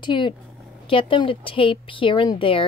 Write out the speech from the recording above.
To get them to tape here and there.